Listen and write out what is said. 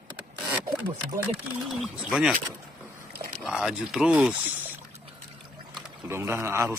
Masih banyak ini. Masih banyak. Laju terus. Mudah-mudahan arus.